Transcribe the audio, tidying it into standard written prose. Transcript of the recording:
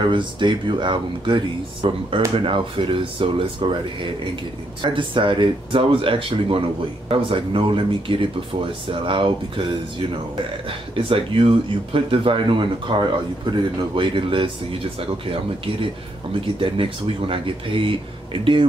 Debut album Goodies from Urban Outfitters. So let's go right ahead and get into it. I decided I was actually gonna wait. I was like, no, let me get it before it sell out, because you know, it's like you put the vinyl in the cart or you put it in the waiting list and you're just like, okay, I'm gonna get it. I'm gonna get that next week when I get paid. And then